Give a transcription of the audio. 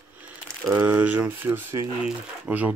Je me suis aussi aujourd'hui.